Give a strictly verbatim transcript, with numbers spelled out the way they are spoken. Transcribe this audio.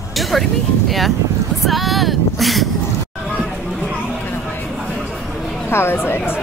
You recording me? Yeah. What's up? How is it?